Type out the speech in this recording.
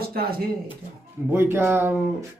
আছে এটা। বৈকাল।